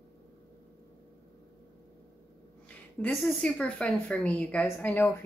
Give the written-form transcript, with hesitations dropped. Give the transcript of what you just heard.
This is super fun for me, you guys. I know